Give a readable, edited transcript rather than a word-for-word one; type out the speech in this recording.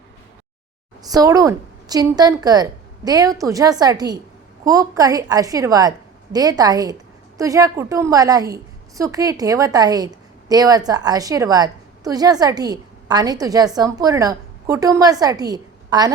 सोडून चिंतन कर. देव तुझ्यासाठी खूप काही आशीर्वाद देत आहेत, तुझ्या कुटुंबालाही सुखी ठेवत आहेत. देवाचा आशीर्वाद तुझ्यासाठी आणि तुझ्या संपूर्ण कुटुंबासाठी. आनंद.